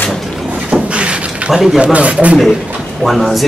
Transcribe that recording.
TV. Wale jamaa kumbe wana zile.